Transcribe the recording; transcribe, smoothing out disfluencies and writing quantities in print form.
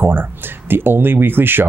Corner, the only weekly show.